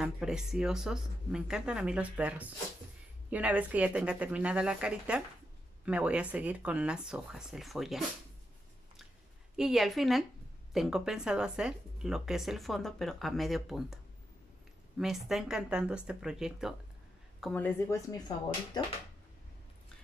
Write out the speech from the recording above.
Preciosos, me encantan a mí los perros. Y una vez que ya tenga terminada la carita, me voy a seguir con las hojas, el follaje. Y ya al final tengo pensado hacer lo que es el fondo, pero a medio punto. Me está encantando este proyecto. Como les digo, es mi favorito.